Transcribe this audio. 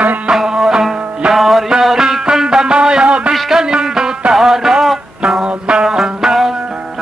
یارا. یار یاری کن به مایا بشکنیم دوتارا. ناز ناز ناز.